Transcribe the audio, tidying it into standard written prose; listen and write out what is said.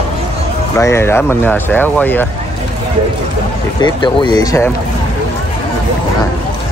Đây để mình sẽ quay trực tiếp cho quý vị xem.